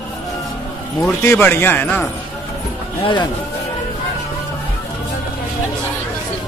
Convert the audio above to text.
मूर्ति बढ़िया है ना, जाना।